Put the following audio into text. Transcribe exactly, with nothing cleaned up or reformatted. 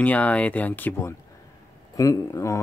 분야에 대한 기본, 공, 어,